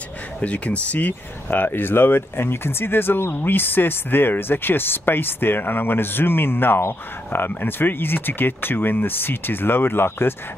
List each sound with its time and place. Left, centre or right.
0.4 s speech: left